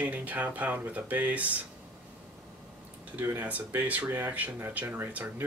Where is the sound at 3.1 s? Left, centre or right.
Right.